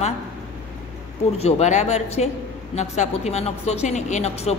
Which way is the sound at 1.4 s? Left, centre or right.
Left.